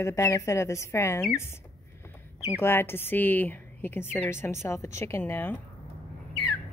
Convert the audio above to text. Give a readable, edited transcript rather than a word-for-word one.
The benefit of his friends. I'm glad to see he considers himself a chicken now.